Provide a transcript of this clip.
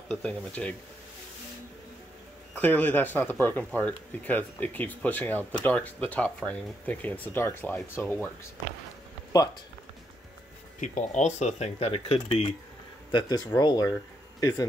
The thingamajig. Clearly that's not the broken part because it keeps pushing out the top frame thinking it's the Darkslide, so it works. But people also think that it could be that this roller isn't.